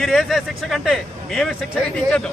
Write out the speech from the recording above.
మీరు వేసే శిక్ష కంటే మేము శిక్ష విధించేద్దాం.